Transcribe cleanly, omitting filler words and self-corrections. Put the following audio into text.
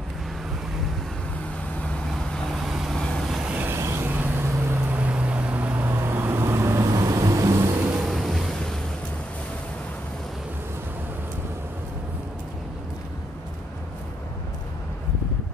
(no speech)